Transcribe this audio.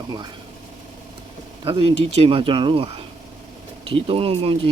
င်းပါတယ်ဒါဆိုရင်ဒီချိန်မှာကျွန်တော်တို့ကဒီသုံးလုံးပေါင်းခြင်း။